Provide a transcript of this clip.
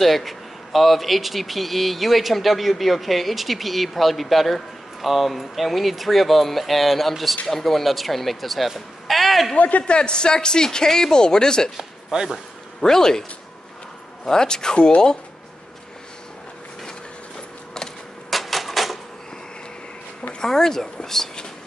Of HDPE, UHMW would be okay, HDPE would probably be better. And we need 3 of them, and I'm going nuts trying to make this happen. Ed, look at that sexy cable. What is it? Fiber. Really? Well, that's cool. What are those?